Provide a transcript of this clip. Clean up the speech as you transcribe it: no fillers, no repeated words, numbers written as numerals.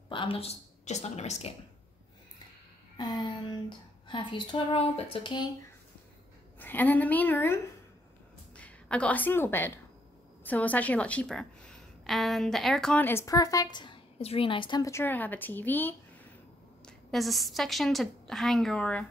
But I'm just not gonna risk it. And half used toilet roll, but it's okay. And then the main room, I got a single bed, so it was actually a lot cheaper. And the aircon is perfect. It's really nice temperature. I have a TV. There's a section to hang your